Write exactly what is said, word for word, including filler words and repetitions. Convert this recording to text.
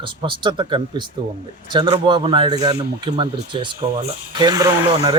స్పష్టత కనిపిస్తూ ఉంది. చంద్రబాబు నాయుడు గారిని ముఖ్యమంత్రి చేసుకోవాలా, కేంద్రంలో నరేంద్ర.